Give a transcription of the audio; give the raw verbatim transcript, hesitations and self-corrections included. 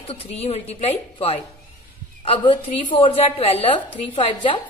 तो three multiply five. अब three four जा twelve, three five जा।